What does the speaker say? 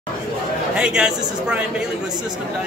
Hey guys, this is Brian Bailey with System.